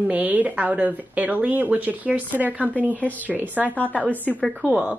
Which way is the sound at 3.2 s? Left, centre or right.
Right.